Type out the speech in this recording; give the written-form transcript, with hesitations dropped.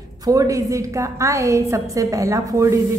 4 digit का आए, सबसे पहला 4 डिजिट।